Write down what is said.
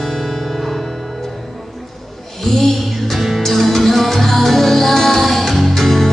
He don't know how to lie.